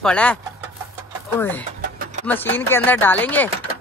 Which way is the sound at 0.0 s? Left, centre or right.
Centre.